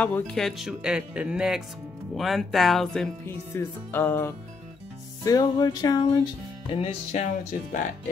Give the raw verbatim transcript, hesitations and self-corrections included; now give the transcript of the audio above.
I will catch you at the next one thousand pieces of silver challenge. And this challenge is by